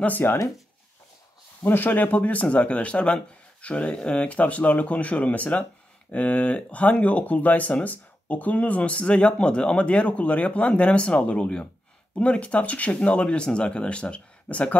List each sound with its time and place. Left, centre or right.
0.2 s speech: left
1.6 s speech: left